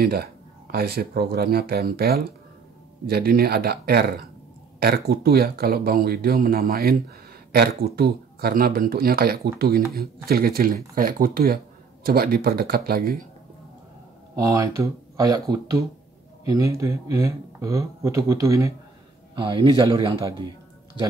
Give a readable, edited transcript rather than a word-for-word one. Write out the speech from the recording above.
Ini dah IC programnya tempel. Jadi ini ada R kutu ya. Kalau Bang Widyo menamain R kutu karena bentuknya kayak kutu gini, kecil-kecil nih, kayak kutu ya. Coba diperdekat lagi. Oh, itu kayak kutu. Ini kutu-kutu gini. Nah, ini jalur yang tadi.